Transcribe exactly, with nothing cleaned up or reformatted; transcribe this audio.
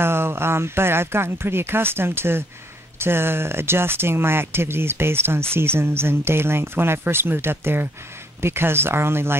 Um, but I've gotten pretty accustomed to to adjusting my activities based on seasons and day length. When I first moved up there, because our only light